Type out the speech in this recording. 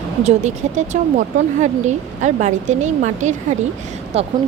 যদি খেতে চাও মটন হান্ডি আর বাড়িতে নেই মাটির হাঁড়ি, তখন।